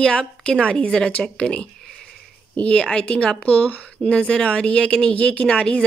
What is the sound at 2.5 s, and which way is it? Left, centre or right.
Speech, left.